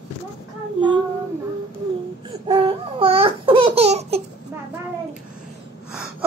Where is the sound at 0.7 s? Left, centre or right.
Centre.